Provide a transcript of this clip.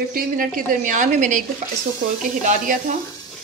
15 minute के दरमियान में मैंने एक दफ़ा इसको खोल के हिला दिया था।